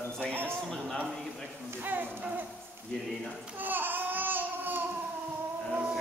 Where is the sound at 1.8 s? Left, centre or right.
Right.